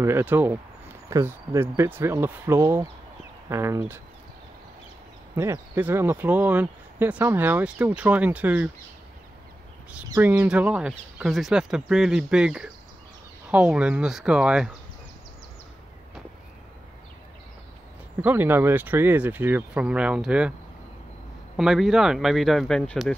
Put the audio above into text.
Of it at all, because there's bits of it on the floor, and yeah, bits of it on the floor, and yet somehow it's still trying to spring into life because it's left a really big hole in the sky. You probably know where this tree is if you're from round here. Or maybe you don't. Maybe you don't venture this